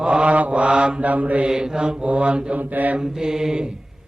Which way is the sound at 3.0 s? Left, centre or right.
Right.